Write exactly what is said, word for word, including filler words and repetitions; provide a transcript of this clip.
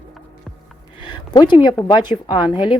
Потім я побачив ангелів.